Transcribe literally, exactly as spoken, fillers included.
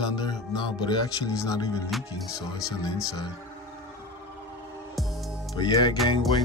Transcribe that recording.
Under? No, but it actually is not even leaking, so it's on the inside. But yeah, gangway.